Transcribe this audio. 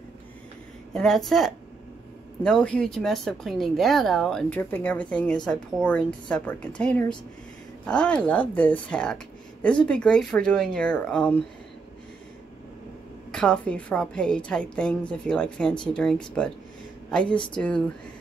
And that's it. No huge mess of cleaning that out and dripping everything as I pour into separate containers. I love this hack. This would be great for doing your coffee frappe type things if you like fancy drinks, but I just do